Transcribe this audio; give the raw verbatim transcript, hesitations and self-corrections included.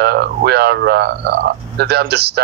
We are, uh, they understand.